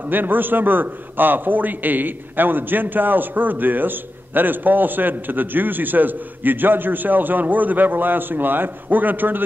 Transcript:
And then verse number 48, and when the Gentiles heard this, that is, Paul said to the Jews, he says, you judge yourselves unworthy of everlasting life. We're going to turn to the